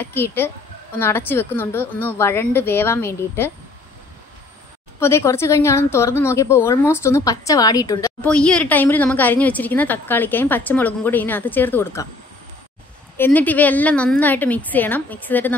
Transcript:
ഇളക്കിയിട്ട് ഒന്ന് അടച്ചു വെക്കുന്നുണ്ട്, ഒന്ന് വഴണ്ട് വേവാൻ വേണ്ടിയിട്ട്. അപ്പോൾ അതേ കുറച്ച് കഴിഞ്ഞാണെന്ന് തുറന്ന് നോക്കിയപ്പോൾ ഓൾമോസ്റ്റ് ഒന്ന് പച്ച വാടിയിട്ടുണ്ട്. അപ്പോൾ ഈ ഒരു ടൈമിൽ നമുക്ക് അരിഞ്ഞു വെച്ചിരിക്കുന്ന തക്കാളിക്കായും പച്ചമുളകും കൂടി ഇതിനകത്ത് ചേർത്ത് കൊടുക്കാം. എന്നിട്ട് ഇവയെല്ലാം നന്നായിട്ട് മിക്സ് ചെയ്യണം. മിക്സ് ചെയ്തിട്ട്.